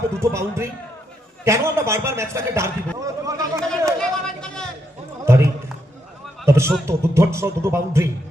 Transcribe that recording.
দুটো বাউন্ডারি। কেন আমরা বারবার ম্যাচটাকে ডার্বি তারই, তবে সত্য দুর্ধর্ষ দুটো বাউন্ডারি।